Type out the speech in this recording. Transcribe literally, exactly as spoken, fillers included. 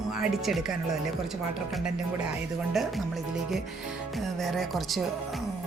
അടിച്ചെടുക്കാനുള്ളതല്ലേ, കുറച്ച് വാട്ടർ കണ്ടൻറ്റും കൂടെ ആയതുകൊണ്ട് നമ്മളിതിലേക്ക് വേറെ കുറച്ച്.